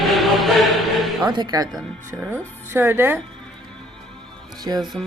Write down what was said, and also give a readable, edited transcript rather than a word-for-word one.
Ama tekrardan açıyoruz. Şöyle cihazım.